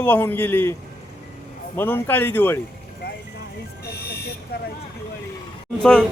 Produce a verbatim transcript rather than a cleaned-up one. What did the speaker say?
वाहून गेली म्हणून काळी दिवाळी. काय नाहीच तर कशात करायची दिवाळी? तुमचं.